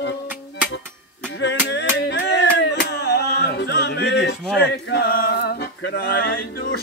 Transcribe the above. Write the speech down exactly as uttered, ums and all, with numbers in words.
Žene nema da me Vidiš malo. čeka, kraj duše.